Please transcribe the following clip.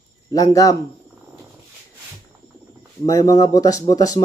Langgam. May mga butas-butas.